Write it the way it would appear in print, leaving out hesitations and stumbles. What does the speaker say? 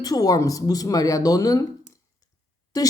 To warmth 무슨 말이야? 너는.